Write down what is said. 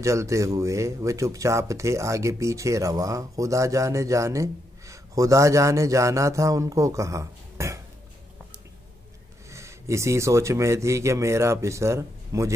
चलते हुए वे चुपचाप थे आगे पीछे रवा, खुदा जाने जाना था उनको कहाँ। इसी सोच में थी कि मेरा पिसर मुझे।